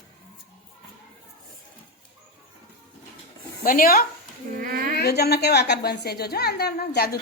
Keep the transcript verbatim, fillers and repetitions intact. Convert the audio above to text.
બન્યો? જોજો, હમણાં કેવો આકાર બનશે, જોજો અંદરનો જાદુ.